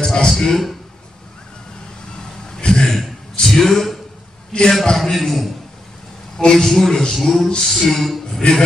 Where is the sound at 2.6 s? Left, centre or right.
Centre.